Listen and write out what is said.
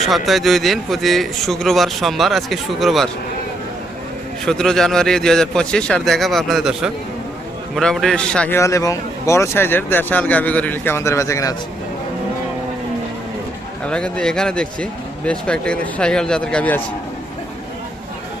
সপ্তাহে 2 দিন, প্রতি শুক্রবার সোমবার। আজকে শুক্রবার 17 জানুয়ারি 2025। আর দেখাবো আপনাদের দর্শক মোটামুটি শাহিওয়াল এবং বড় সাইজের দেশাল গাভী গরুগুলি কেমন দরে বেচা কেনা আছে। আমরা কিন্তু এখানে দেখছি বেশ কয়েকটা কিন্তু শাহিওয়াল জাতের গাভী আছে।